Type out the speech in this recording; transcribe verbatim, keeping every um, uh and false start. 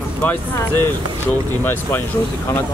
Բայց ձեր ժողովրդի հիմա այս պահին ժողովրդի քանակը։